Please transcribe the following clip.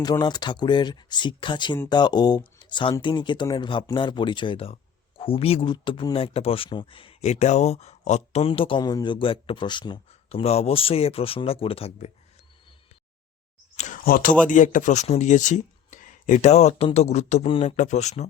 রবীন্দ্রনাথ ঠাকুরের শিক্ষা চিন্তা ও শান্তিনিকেতনের ভাবনার পরিচয় দাও। খুবই গুরুত্বপূর্ণ একটা প্রশ্ন, এটাও অত্যন্ত কমনযোগ্য একটা প্রশ্ন, তোমরা অবশ্যই এই প্রশ্নটা করে থাকবে। অথবা দিয়ে একটা প্রশ্ন দিয়েছি, এটাও অত্যন্ত গুরুত্বপূর্ণ একটা প্রশ্ন।